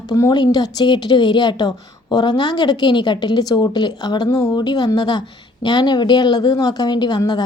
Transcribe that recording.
അപ്പം മോൾ എന്റെ ഒച്ച കേട്ടിട്ട് വരിക കേട്ടോ. ഉറങ്ങാൻ കിടക്കേനി കട്ടിലിന്റെ ചോട്ടിൽ. അവിടെ നിന്ന് ഓടി വന്നതാ. ഞാൻ എവിടെയാ ഉള്ളത് നോക്കാൻ വേണ്ടി വന്നതാ.